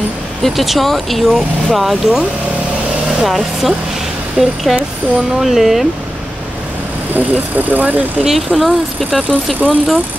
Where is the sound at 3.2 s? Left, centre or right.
Centre.